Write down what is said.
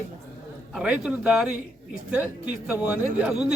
రైతులు దారి ఇస్తే తీస్తాము అనేది అది ఉంది.